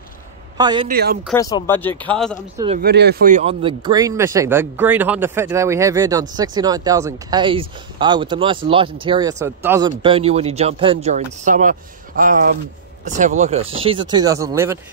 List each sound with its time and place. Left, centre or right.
0.6 s a man's voice: centre
0.8 s speech: right
1.3 s speech: centre
2.5 s speech: centre
2.8 s speech: right; by 14.8 s centre